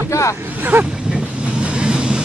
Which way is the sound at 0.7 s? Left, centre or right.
Right.